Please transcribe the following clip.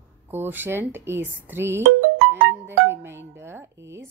Quotient is 3 and the remainder is